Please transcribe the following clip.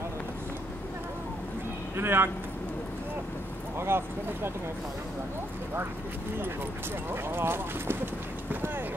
Julian. Voilà.